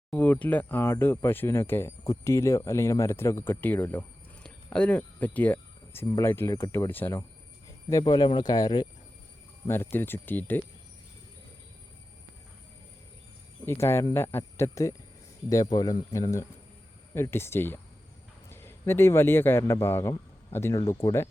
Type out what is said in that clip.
വീട്ടിൽ ആട് പശുവിനൊക്കെ കുറ്റിയിലോ അല്ലെങ്കിൽ മരത്തിലൊക്കെ കെട്ടിയിടുമല്ലോ, അതിന് പറ്റിയ സിമ്പിളായിട്ടുള്ളൊരു കെട്ട് പഠിച്ചാലോ. ഇതേപോലെ നമ്മൾ കയറ് മരത്തിൽ ചുറ്റിയിട്ട് ഈ കയറിന്റെ അറ്റത്ത് ഇതേപോലെ ഇങ്ങനെ ഒന്ന് ഒരു ട്വിസ്റ്റ് ചെയ്യുക. എന്നിട്ട് ഈ വലിയ കയറിന്റെ ഭാഗം അതിനുള്ളിൽ കൂടെ.